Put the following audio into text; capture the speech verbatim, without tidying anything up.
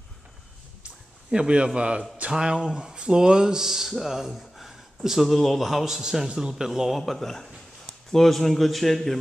Here we have uh, tile floors. Uh, this is a little older house, the ceiling's a little bit lower, but the floors are in good shape. You can